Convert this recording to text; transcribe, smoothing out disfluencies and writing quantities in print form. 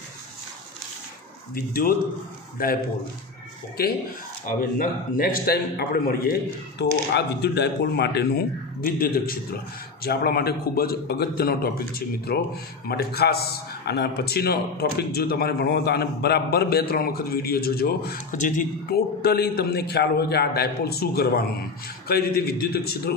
વિદ્યુત dipole. Okay, હવે next time આપણે મળીએ તો આ વિદ્યુત ડાયપોલ માટેનું વિદ્યુત ક્ષેત્ર, જે આપણા માટે ખૂબ જ અગત્યનો ટોપિક છે મિત્રો. માટે ખાસ આના પછીનો ટોપિક જો તમારે ભણવો તો આને બરાબર 2-3 વખત વિડીયો જોજો, જેથી ટોટલી તમને ખ્યાલ હોય કે આ ડાયપોલ શું કરવાનું, કઈ રીતે વિદ્યુત ક્ષેત્ર.